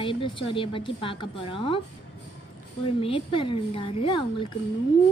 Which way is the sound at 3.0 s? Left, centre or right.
Centre.